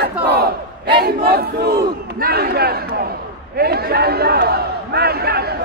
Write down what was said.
ای مزدور، مرگت باد. ای جلاد، مرگت.